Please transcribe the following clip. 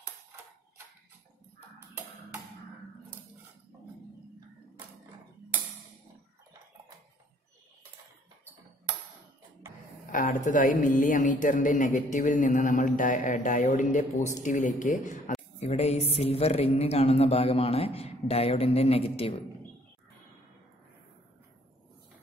അടുത്തതായി മില്ലി അമീറ്ററിന്റെ നെഗറ്റീവിൽ നിന്ന് നമ്മൾ ഡയോഡിന്റെ പോസിറ്റീവിലേക്ക്, ഇവിടെ ഈ സിൽവർ റിങ് കാണുന്ന ഭാഗമാണ് ഡയോഡിന്റെ നെഗറ്റീവ്.